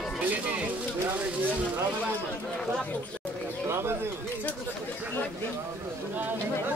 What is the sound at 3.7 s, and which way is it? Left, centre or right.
Bird, right.